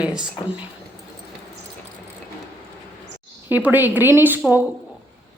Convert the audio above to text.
వేసుకోండి. ఇప్పుడు ఈ గ్రీనిష్.